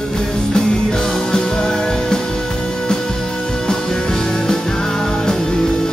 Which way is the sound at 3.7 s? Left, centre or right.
Centre.